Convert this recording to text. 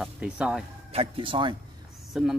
Thạch Thị Soi. Thạch Thị Soi. Sinh năm.